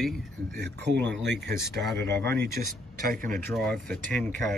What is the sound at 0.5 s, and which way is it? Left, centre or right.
Speech, right.